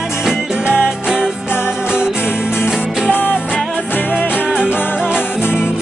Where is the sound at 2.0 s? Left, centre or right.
Left.